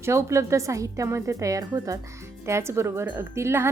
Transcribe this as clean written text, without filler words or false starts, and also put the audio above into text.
ज्या उपलब्ध साहित्यामध्ये तयार होतात, त्याचबरोबर अगदी लहान.